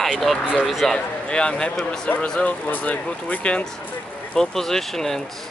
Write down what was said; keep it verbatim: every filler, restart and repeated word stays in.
Of your result. Yeah, I'm happy with the result. It was a good weekend, pole position and.